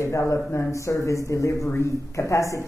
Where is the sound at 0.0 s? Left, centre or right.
Left.